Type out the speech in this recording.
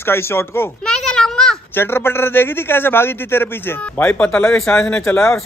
Sky shot को। मैं चलाऊंगा। चटर पटर देखी थी कैसे भागी थी तेरे पीछे। भाई पता लगे शायद ने चलाया और।